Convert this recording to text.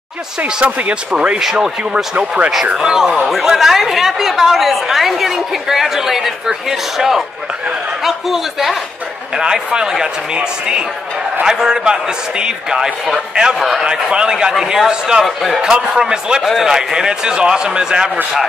Just say something inspirational, humorous, no pressure. Well, what I'm happy about is I'm getting congratulated for his show. How cool is that? And I finally got to meet Steve. I've heard about this Steve guy forever, and I finally got to hear stuff come from his lips tonight, and it's as awesome as advertised.